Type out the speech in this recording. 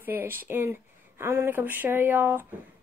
Fish, and I'm gonna come show y'all.